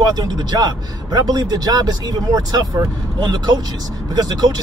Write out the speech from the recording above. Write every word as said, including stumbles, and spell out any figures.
Out there and do the job. But I believe the job is even more tougher on the coaches because the coaches